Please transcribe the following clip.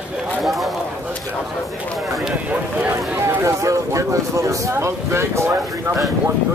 Get those little smoke things.